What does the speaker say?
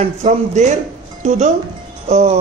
And from there to the